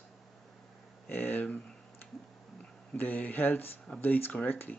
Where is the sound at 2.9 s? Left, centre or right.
Left.